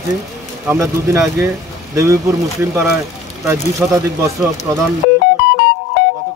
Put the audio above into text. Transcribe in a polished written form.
আমরা দুদিন আগে দেবীপুর মুসলিম পাড়ায় প্রায় 2 শতাধিক বস্ত্র প্রদান।